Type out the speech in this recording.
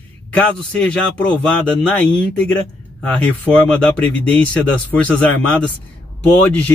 Caso seja aprovada na íntegra, a reforma da Previdência das Forças Armadas pode